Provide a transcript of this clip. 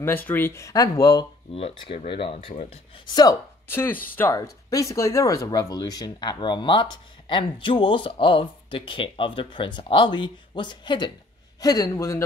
Mystery, and well, let's get right on to it. So, to start, basically there was a revolution at Ramat, and jewels of the Prince Ali was hidden within the